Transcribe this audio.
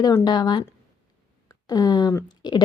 ഉണ്ടാവാൻ.